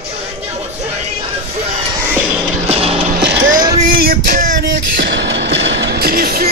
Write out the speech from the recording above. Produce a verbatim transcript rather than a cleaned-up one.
Bury your panic. Can you feel?